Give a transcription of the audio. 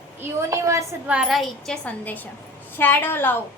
Universe ద్వారా ఇచ్చే సందేశం షాడో లవ్.